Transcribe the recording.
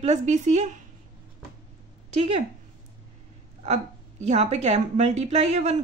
Plus BCA, ठीक है। अब यहाँ पे क्या है, मल्टीप्लाई है 1।